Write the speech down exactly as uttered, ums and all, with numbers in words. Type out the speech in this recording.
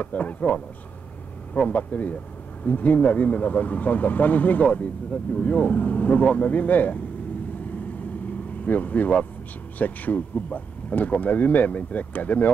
Ifrån oss. Från batteriet. Inte hinner vi med någonting sånt. Kan inte ni gå dit? Så sa jag, jo, jo, nu kommer vi med. Vi, vi var sex, sju gubbar. Och nu kommer vi med, men inte räcker det med.